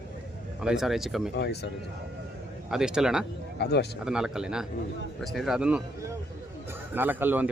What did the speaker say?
ಒಂದು 5,000 ಹೆಚ್ಚು ಕಮ್ಮಿ. ಹಾಂ, 5,000. ಅದು ಎಷ್ಟಲ್ಲ ಅಣ್ಣ? ಅದು ಅಷ್ಟೇ. ಅದು ನಾಲ್ಕಲ್ಲೇನಾ? ಸ್ನೇಹಿತರೆ, ಅದನ್ನು ನಾಲ್ಕಲ್ಲು ಅಂತ.